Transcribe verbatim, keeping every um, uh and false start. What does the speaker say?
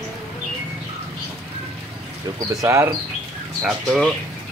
Cukup besar. Satu.